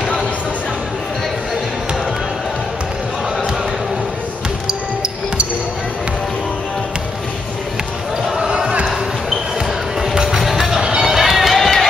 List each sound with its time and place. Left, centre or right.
4.6 s music: centre
10.0 s music: centre
11.0 s run: centre